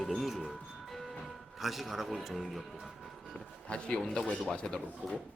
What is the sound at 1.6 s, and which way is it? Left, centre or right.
Speech, centre.